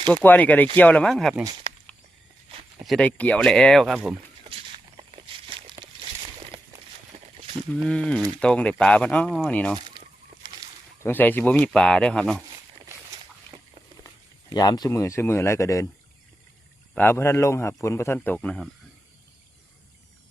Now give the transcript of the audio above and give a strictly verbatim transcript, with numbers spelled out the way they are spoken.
กว่าๆนี่ก็ได้เกี่ยวแล้วมั้งครับนี่ จะได้เกี่ยวแล้วครับผม อืมตรงได้ปลาปะเนาะนี่เนาะ สงสัยสิบ่มีปลาเด้อครับเนาะ ยามสมือสมืออะไรก็เดิน ปลาพระท่านลงครับฝนพระท่านตกนะครับ